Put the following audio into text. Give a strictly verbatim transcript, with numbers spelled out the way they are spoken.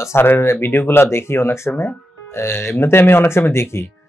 স্যারের ভিডিওগুলো দেখি অনেক সময়, এমনিতে আমি অনেক সময় দেখি।